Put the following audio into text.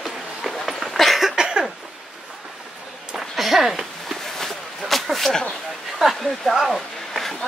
Asustado.